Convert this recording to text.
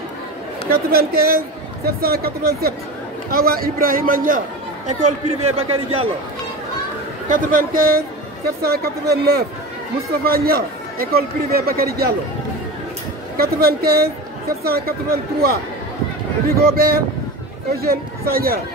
95 787 Awa Ibrahima Nia, école privée Bakary Diallo. 95 789 Moustapha Nia, école privée Bakary Diallo. 95 783 Rigobert Eugène Sagna.